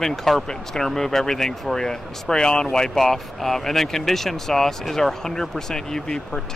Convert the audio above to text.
Even carpet, it's going to remove everything for you. You spray on, wipe off. And then Condition Sauce is our 100% UV protected.